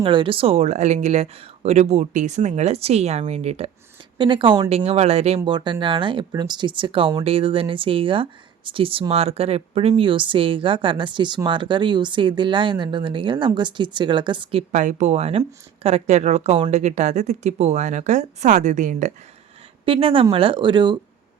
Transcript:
നിങ്ങളൊരു സോൾ അല്ലെങ്കിൽ ഒരു ബൂട്ടീസ് നിങ്ങൾ ചെയ്യാൻ വേണ്ടിയിട്ട്. പിന്നെ കൗണ്ടിങ് വളരെ ഇമ്പോർട്ടന്റ് ആണ്. എപ്പോഴും സ്റ്റിച്ച് കൗണ്ട് ചെയ്ത് തന്നെ ചെയ്യുക. സ്റ്റിച്ച് മാർക്കർ എപ്പോഴും യൂസ് ചെയ്യുക. കാരണം stitch marker use ചെയ്തില്ല എന്നുണ്ടെന്നുണ്ടെങ്കിൽ നമുക്ക് സ്റ്റിച്ചുകളൊക്കെ സ്കിപ്പായി പോകാനും കറക്റ്റായിട്ടുള്ള കൗണ്ട് കിട്ടാതെ തെറ്റിപ്പോകാനൊക്കെ സാധ്യതയുണ്ട്. പിന്നെ നമ്മൾ ഒരു